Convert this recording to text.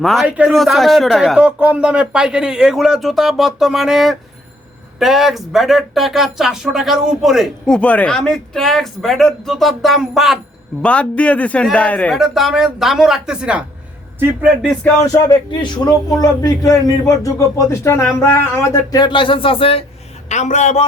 মাত্র পাইকারি দামের 400 টাকা। চাইতেও কম দামে পাইকারি। এগুলা জুতা বর্তমানে ট্যাক্স ভ্যাটের টাকা 400 টাকার উপরে। উপরে। আমি ট্যাক্স ভ্যাটের জুতার দাম বাদ বাদ দিয়ে দিছেন ডাইরেক্ট। ভ্যাটের দামও রাখতেছি না। Chip rate discount সব একটি সুলভ মূল্য বিক্রয়ের নির্ভরযোগ্য প্রতিষ্ঠান। আমরা আমাদের ট্রেড লাইসেন্স আছে আমরা এবং।